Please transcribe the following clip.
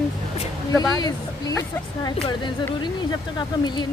Please please subscribe कर दें, ज़रूरी नहीं है जब तक आपका मिलियन।